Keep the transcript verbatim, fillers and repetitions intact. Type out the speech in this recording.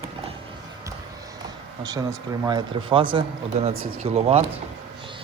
Машина сприймає три фази, одинадцять кіловат.